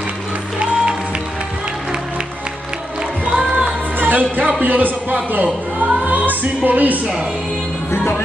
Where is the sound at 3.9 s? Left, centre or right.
Right.